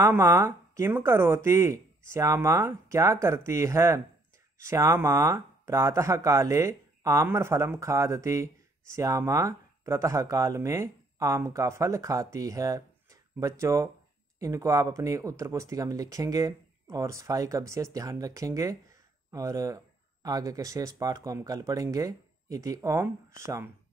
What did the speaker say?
श्यामा किम करोति? श्यामा क्या करती है? श्यामा प्रातः काले आम्रफलं खादति। श्यामा प्रातः काल में आम का फल खाती है। बच्चों, इनको आप अपनी उत्तर पुस्तिका में लिखेंगे और सफाई का विशेष ध्यान रखेंगे और आगे के शेष पाठ को हम कल पढ़ेंगे। इति ओम शम।